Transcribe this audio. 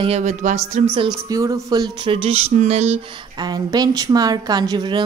Here with Vastram Silks, beautiful traditional and benchmark Kanjivaram.